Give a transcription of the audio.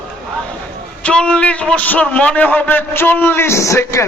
40 বছর মনে হবে 40 সেকেন্ড।